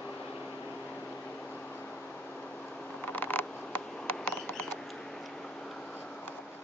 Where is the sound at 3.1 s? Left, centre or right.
Left.